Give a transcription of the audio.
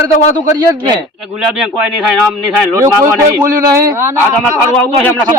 તો વાતો કરીએ જ ને. કે ગુલાબી કોઈ નહીં થાય, આમ નહીં થાય, લોટ માગવા એવું કોઈ કોઈ નહીં. બોલ્યું નહીં. આ તો અમારે કાળું આવતો છે, અમને ખબર.